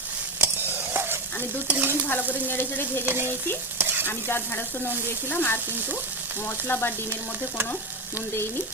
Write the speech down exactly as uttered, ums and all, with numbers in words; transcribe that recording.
আমি দু তিন মিনিট ভালো করে নেড়ে চেড়ে ভেজে নিয়েছি। আমি যা ঢ্যাঁড়সে নুন দিয়েছিলাম, আর কিন্তু মশলা বা ডিমের মধ্যে কোনো নুন দেইনি।